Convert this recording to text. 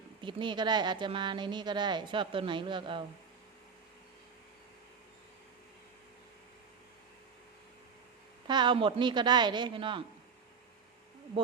ติดนี่ก็ได้อาจจะมาในนี่ก็ได้ ชอบตัวไหนเลือกเอา ถ้าเอาหมดนี่ก็ได้เด้พี่น้อง